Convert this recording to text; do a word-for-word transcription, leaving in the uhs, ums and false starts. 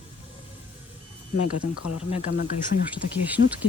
Mega ten kolor, mega, mega. I są jeszcze takie jaśniutkie.